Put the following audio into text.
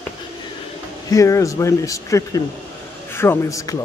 Here is when they strip him from his clothes.